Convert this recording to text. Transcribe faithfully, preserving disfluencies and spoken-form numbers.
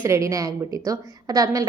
ರೆಡಿನೇ ಆಗಿಬಿಟ್ಟಿತ್ತು. ಅದಾದಮೇಲೆ.